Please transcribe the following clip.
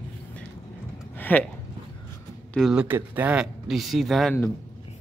Hey, dude, look at that. Do you see that in the...